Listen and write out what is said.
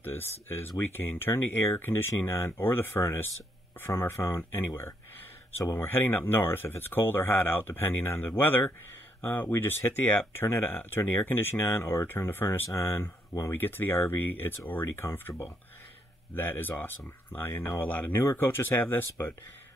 This is we can turn the air conditioning on or the furnace from our phone anywhere. So when we're heading up north, if it's cold or hot out, depending on the weather, we just hit the app, turn the air conditioning on or turn the furnace on. When we get to the RV, it's already comfortable. That is awesome. I know a lot of newer coaches have this, but